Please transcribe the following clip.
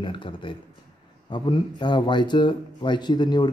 करता येईल. आपण वायची इथं निवड.